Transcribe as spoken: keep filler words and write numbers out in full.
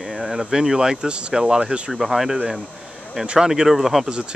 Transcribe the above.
And a venue like this has got a lot of history behind it, and, and trying to get over the hump as a team.